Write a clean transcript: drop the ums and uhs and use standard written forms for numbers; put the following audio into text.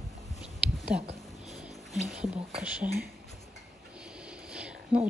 Так, футболкаша.